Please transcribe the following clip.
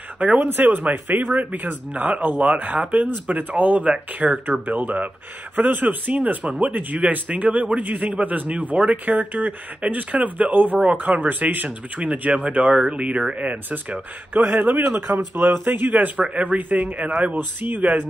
Like, I wouldn't say it was my favorite because not a lot happens, but it's all of that character buildup. For those who have seen this one, what did you guys think of it? What did you think about this new Vorta character? And just kind of the overall conversations between the Jem'Hadar leader and Sisko. Go ahead, let me know in the comments below. Thank you guys for everything, and I will see you guys